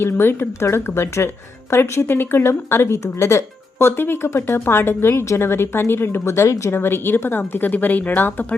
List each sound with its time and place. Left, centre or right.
0.0 s speech: left